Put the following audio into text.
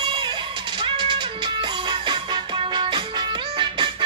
(no speech)